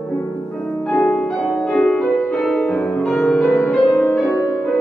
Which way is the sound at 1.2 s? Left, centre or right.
Centre.